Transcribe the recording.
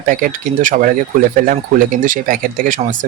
Packet কিন্তু সবার আগে খুলে ফেললাম, খুলে কিন্তু সেই প্যাকেট থেকে সমস্ত।